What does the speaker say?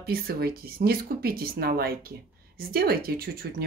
Подписывайтесь, не скупитесь на лайки. Сделайте чуть-чуть мне.